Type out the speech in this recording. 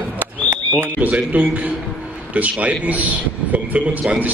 Und Übersendung des Schreibens vom 25.